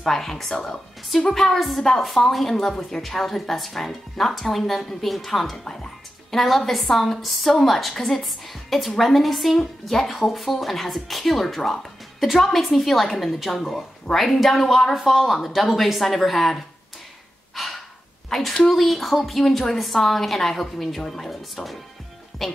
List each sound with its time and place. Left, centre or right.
0.0 s a woman's voice: centre
17.6 s breathing: centre
18.3 s a woman's voice: centre